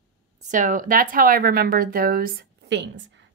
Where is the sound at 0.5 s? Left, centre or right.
Right.